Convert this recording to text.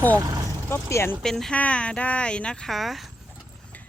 6 ก็เปลี่ยนเป็น 5 ได้นะคะ